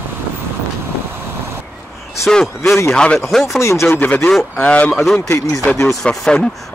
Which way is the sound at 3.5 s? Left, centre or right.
Left.